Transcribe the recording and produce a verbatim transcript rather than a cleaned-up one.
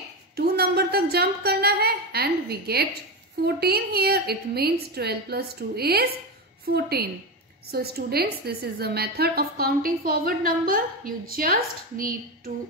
To number तक jump करना है and we get fourteen here. It means twelve plus two is fourteen. So students, this is the method of counting forward number. You just need to